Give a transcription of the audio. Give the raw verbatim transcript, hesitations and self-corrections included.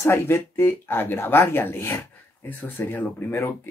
Y vete a grabar y a leer. Eso sería lo primero que